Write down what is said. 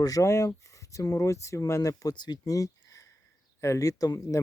Урожая в цьому році в мене по цвітній літом не.